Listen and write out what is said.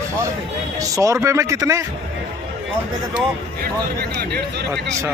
100 रुपये में कितने? 100 रुपये के दो, 100 रुपये के। अच्छा।